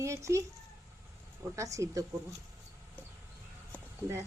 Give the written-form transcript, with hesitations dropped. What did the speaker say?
দিয়েছি, ওটা সিদ্ধ করব। ব্যাস।